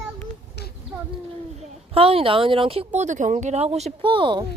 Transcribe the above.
하은이 나은이랑 킥보드 경기를 하고 싶어?